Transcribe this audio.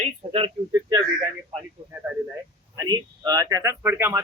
40,000 क्युसेकच्या वेगाने पाणी सोडण्यात आलेलं आहे आणि त्याचाच फटका मात्र.